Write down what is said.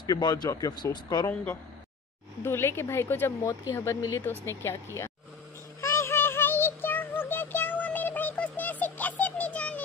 उसके बाद जाके अफसोस करूंगा। दूल्हे के भाई को जब मौत की खबर मिली तो उसने क्या किया? हाय हाय हाय, ये क्या हो गया? क्या हुआ मेरे भाई को? उसने ऐसे कैसे अपनी जान ले?